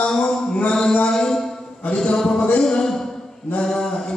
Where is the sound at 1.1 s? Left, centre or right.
Centre.